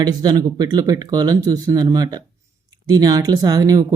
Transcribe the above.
ఆడిసి తన గుప్పెట్లో పెట్టుకోవాలని చూస్తుందనమాట. దీని ఆటలు సాగనివ్వకూడదు.